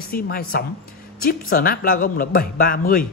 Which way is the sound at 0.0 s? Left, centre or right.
Left.